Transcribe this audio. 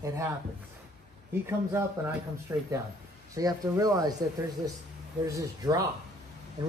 It happens. He comes up and I come straight down. So you have to realize that there's this drop. And